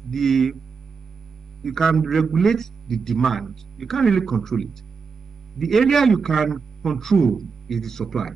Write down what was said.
You can regulate the demand. You can't really control it. The area you can control is the supply.